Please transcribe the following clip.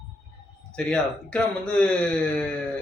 சரியா? விக்ரம் வந்து.